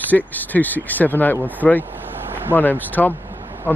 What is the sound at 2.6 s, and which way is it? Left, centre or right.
Speech, left.